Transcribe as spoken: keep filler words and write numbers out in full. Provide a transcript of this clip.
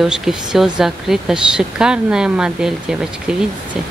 Девушки, все закрыто. Шикарная модель, девочки, видите?